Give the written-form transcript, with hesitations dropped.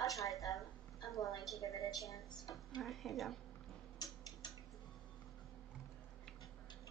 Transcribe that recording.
I'll try it though. I'm willing to give it a chance. Alright, here you go.